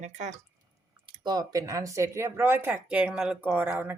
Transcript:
นะคะ ก็เป็นอันเสร็จเรียบร้อยค่ะ แกงมะละกอเรานะ